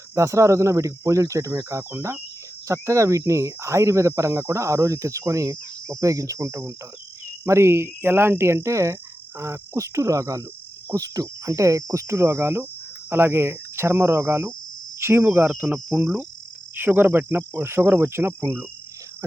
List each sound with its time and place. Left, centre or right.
0.1 s speech: right
15.6 s cricket: centre
16.7 s cricket: right